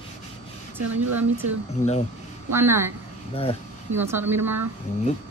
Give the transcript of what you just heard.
Tell him you love me too. No. Why not? Nah. You gonna talk to me tomorrow? Nope.